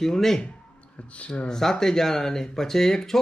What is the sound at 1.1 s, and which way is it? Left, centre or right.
Speech, left.